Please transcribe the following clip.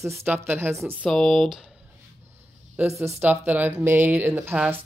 This is stuff that hasn't sold. This is stuff that I've made in the past.